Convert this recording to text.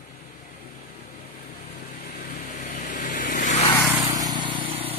(no speech)